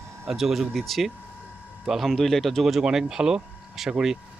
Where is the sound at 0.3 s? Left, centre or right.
Centre.